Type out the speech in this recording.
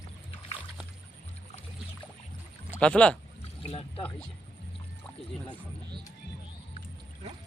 কাতলা। একটা হয়েছে। কেজি।